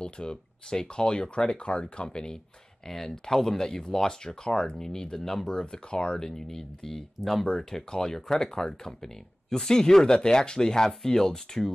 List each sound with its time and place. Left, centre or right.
0.0 s speech: left
2.9 s speech: centre
4.5 s speech: left
4.7 s speech: centre
9.0 s speech: centre